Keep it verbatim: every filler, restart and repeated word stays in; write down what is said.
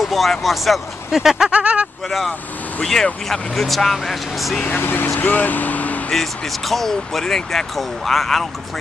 Bar at Marcella. But uh, but yeah, we having a good time. As you can see, everything is good. It's, it's cold, but it ain't that cold. I, I don't complain.